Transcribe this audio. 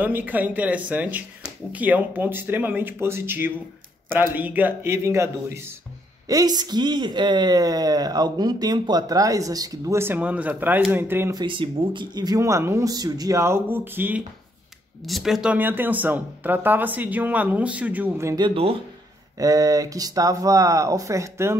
Dinâmica interessante, o que é um ponto extremamente positivo para a Liga e Vingadores. Eis que algum tempo atrás, acho que 2 semanas atrás, eu entrei no Facebook e vi um anúncio de algo que despertou a minha atenção. Tratava-se de um anúncio de um vendedor que estava ofertando